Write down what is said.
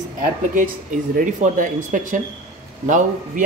Air pluggage is ready for the inspection. Now we